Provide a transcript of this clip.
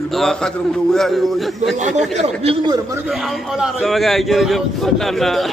Damaa xaatal mu ne wuyaa yooyu. Loolu laa ko wax keroog bii su ngóor ma ne ko aw laa rey. Sama gars yi, jërëjëf, kontaan naa.